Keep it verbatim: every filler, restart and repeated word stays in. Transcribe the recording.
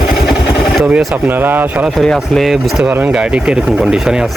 তো ভিউয়ার্স, আপনারা সরাসরি আসলে বুঝতে পারবেন গাড়িটি কীরকম কন্ডিশনে আছে।